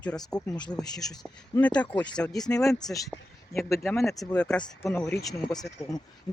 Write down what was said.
Розкоп, можливо, ще щось. Ну, не так хочеться. От Діснейленд, це ж якби для мене це було якраз по новорічному, по святковому.